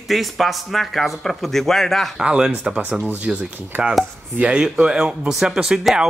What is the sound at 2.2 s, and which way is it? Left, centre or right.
Speech, centre.